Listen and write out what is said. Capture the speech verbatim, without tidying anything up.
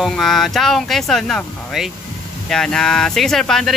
Uh, Tiaong Quezon, no? Okay. Yan, uh, sige sir, paanda.